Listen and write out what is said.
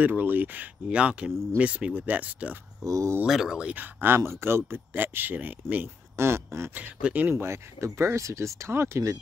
Literally, y'all can miss me with that stuff. Literally, I'm a goat, but that shit ain't me. Mm-mm. But anyway, the birds are just talking.